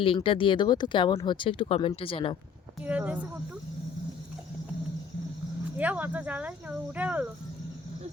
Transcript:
লিঙ্কটা দিয়ে দেবো। তো কেমন হচ্ছে একটু কমেন্টে জানাও। কি হয়েছে কত? এ অত জ্বালাস না, উঠে গেল।